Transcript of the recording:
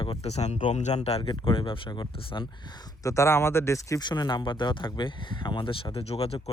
করতে চান, রমজান টার্গেট করে ব্যবসা করতে চান, তো তারা আমাদের ডেসক্রিপশনে নাম্বার দেওয়া থাকবে, আমাদের সাথে যোগাযোগ।